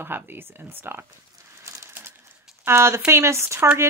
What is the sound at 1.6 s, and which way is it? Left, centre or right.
Crushing, right.